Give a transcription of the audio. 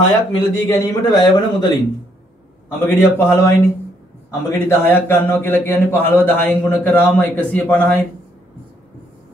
10ක් මිලදී ගැනීමට වැයවන මුදලින්. අඹ ගෙඩියක් 15යිනේ. අඹ ගෙඩි 10ක් ගන්නවා කියලා කියන්නේ 15 10න් ගුණ කරාම 150යි.